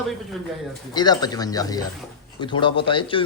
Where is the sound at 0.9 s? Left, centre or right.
Centre.